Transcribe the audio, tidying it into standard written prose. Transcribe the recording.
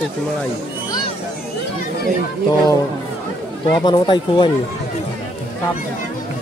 की मड़ाई। तो अपन उताई खोआ नहीं।